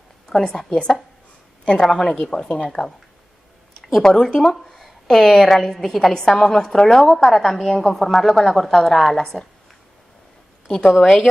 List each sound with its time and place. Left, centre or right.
0.3 s a woman's voice: centre
1.9 s a woman's voice: centre
2.3 s speech: left
4.0 s a woman's voice: centre
11.0 s a woman's voice: centre